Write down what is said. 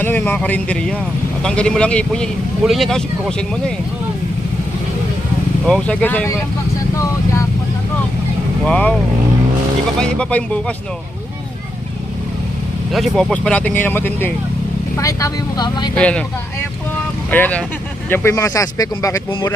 Ano, may mga karinderya. At tanggalin mo lang ipon niya, ulo niya, tapos frozen mo na eh. Oh, sa guys, Nakakailang box na to, jackpot na to. Wow. Iba pa yung bukas, no? Tapos ipopost pa natin ngayon na matindi. Pakita mo yung mukha, pakita mo yung Ayan, oh. mukha. Ayan po ang mukha. Ayan ah. Yan po yung mga suspect kung bakit mumura.